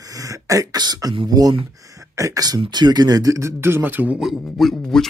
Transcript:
X and 1, X and 2. Again, yeah, it doesn't matter which